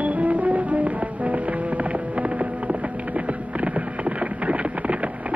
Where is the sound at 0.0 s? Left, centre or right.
Right.